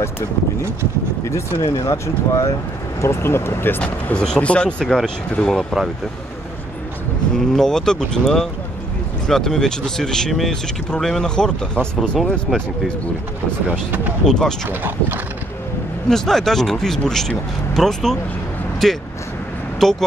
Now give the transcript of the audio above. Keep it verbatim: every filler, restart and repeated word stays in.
двайсет и пет години. Единственият ни начин това е просто на протест. Защо точно сега, сега решихте да го направите? Новата година смятаме вече да си решим всички проблеми на хората. Това свързано ли е с местните избори, предстоящи? От вас чувам. Не знае даже mm-hmm. какви избори ще има. Просто те толкова